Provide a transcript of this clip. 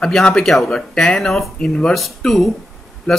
अब यहाँ पे क्या होगा, tan of inverse 2 plus।